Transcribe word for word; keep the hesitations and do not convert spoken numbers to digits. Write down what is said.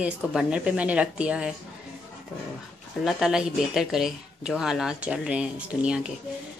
इसको बर्नर पे मैंने रख दिया है। तो अल्लाह ताला ही बेहतर करे जो हालात चल रहे हैं इस दुनिया के।